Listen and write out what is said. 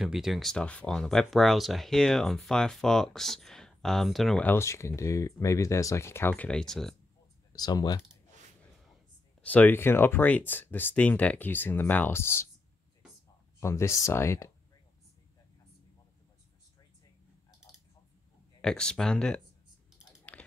Be doing stuff on the web browser here on Firefox. Don't know what else you can do. Maybe there's like a calculator somewhere. So you can operate the Steam Deck using the mouse on this side. Expand it.